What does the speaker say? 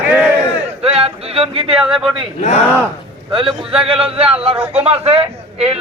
তো আর দুইজন কি দেওয়া যাবে নি? তাহলে বোঝা গেল যে আল্লাহর হুকুম আছে এই।